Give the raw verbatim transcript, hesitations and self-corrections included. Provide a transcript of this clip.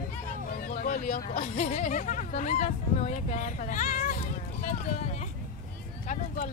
So, mientras me voy a quedar para que...